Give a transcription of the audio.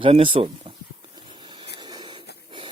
Вже не сон.